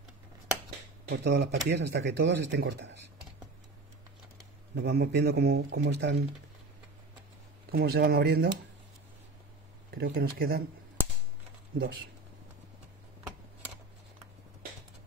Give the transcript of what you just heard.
Por todas las patillas hasta que todas estén cortadas. Nos vamos viendo cómo están, cómo se van abriendo. Creo que nos quedan dos.